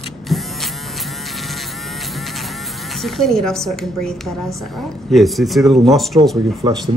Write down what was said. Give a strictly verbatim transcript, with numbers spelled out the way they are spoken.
So you're cleaning it off so it can breathe better, is that right? Yes, you see the little nostrils, we can flush them.